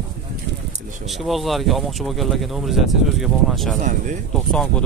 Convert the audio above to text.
Ishqibozlarga olmoqchi bo'lganlarga nomeringizni aytsangiz, o'ziga bog'lanishadi. 90 kodi.